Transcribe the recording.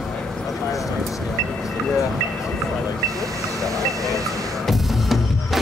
Yeah.